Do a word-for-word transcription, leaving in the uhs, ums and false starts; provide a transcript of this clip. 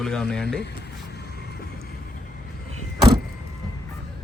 గా ఉన్నాయండి.